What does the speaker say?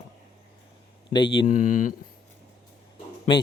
ได้ยิน แม่